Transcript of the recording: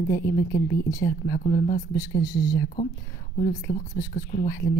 دائما كنبي نشارك معكم الماسك باش كنشجعكم، ونفس الوقت باش كتكون واحد.